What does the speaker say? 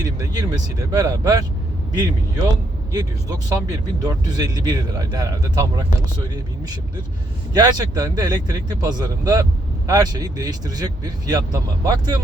Eğilimde girmesiyle beraber 1 milyon 791 bin 451 liraydı herhalde, tam rakamı söyleyebilmişimdir. Gerçekten de elektrikli pazarında her şeyi değiştirecek bir fiyatlama. Baktığımız